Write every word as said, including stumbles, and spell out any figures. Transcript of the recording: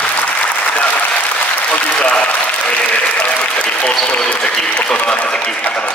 じゃあ本日は、えー、関取、豊昇龍関、琴ノ若関、隆の。